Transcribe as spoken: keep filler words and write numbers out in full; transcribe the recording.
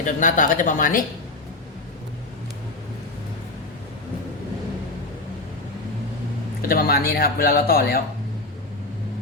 หน้าตาก็จะประมาณนี้ ก็จะประมาณนี้นะครับ เวลาเราต่อแล้ว